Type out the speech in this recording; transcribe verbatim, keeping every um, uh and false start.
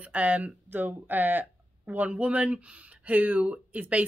Um, the uh, one woman who is basically